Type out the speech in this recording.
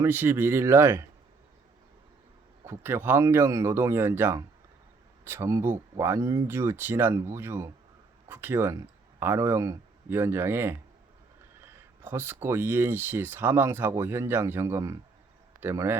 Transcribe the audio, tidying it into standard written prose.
31일 날 국회 환경노동위원장 전북 완주 진안 무주 국회의원 안호영 위원장이 포스코 ENC 사망사고 현장 점검 때문에.